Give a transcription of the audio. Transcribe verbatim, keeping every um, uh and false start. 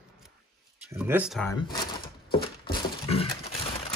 And this time,